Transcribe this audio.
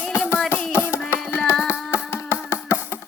মারি মেলা।